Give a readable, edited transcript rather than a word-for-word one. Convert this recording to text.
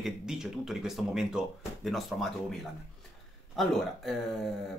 Che dice tutto di questo momento del nostro amato Milan. Allora,